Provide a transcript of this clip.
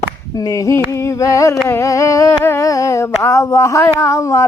নিবে রে বাবা আমার।